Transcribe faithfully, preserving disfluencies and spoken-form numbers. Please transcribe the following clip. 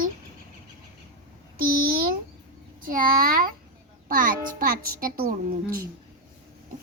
তিন, চার, পাঁচ, পাঁচটা তরমুজ।